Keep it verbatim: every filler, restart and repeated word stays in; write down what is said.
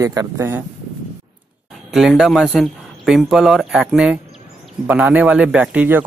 करते हैं। Clindamycin pimple और एक्ने बनाने वाले बैक्टीरिया।